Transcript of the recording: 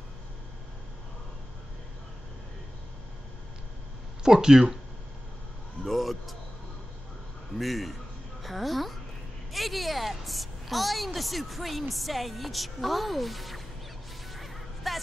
Fuck you. Not me. Huh? Idiots! I'm the Supreme Sage. Oh. That's